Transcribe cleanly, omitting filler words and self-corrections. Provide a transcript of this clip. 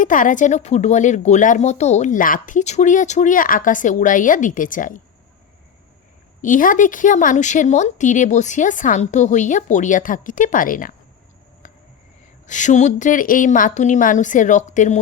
তারা যেন ফুটবলের গোলার মতো লাথি ছুড়িয়া ছুড়িয়া আকাশে উড়াইয়া দিতে চায়। ইহা দেখিয়া মানুষের মন তীরে বসিয়া শান্ত হইয়া পড়িয়া থাকিতে পারে না। সমুদ্রের এই মাতুনি মানুষের রক্তের।